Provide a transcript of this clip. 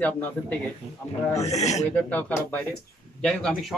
আপনাদের থেকে আমরা আসলে ওয়েদারটাও খারাপ বাইরে। যাই হোক, আমি।